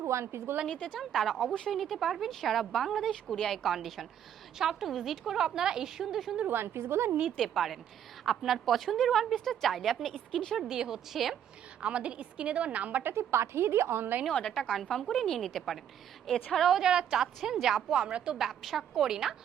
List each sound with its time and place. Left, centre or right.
0.0 s a woman's voice: right
0.7 s a woman's voice: left
0.9 s a woman's voice: centre
6.5 s a woman's voice: right
7.3 s a woman's voice: centre
10.7 s a woman's voice: centre
11.8 s a woman's voice: right
13.1 s a woman's voice: right
14.4 s a woman's voice: centre
16.8 s a woman's voice: centre
17.9 s a woman's voice: centre